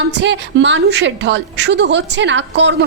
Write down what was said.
নামছে মানুষের ঢল, শুধু হচ্ছে না কর্ম।